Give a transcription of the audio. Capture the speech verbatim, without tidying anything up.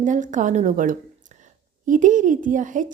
ಕಾನೂನುಗಳು. ಇದೇ ರೀತಿಯ ಹೆಚ್ಚು.